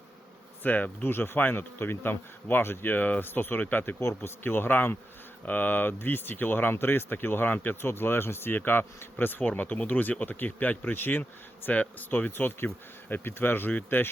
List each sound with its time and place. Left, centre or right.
0.6 s speech: left
4.0 s speech: left